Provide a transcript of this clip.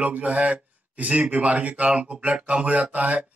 लोग जो है किसी बीमारी के कारण उनको ब्लड कम हो जाता है।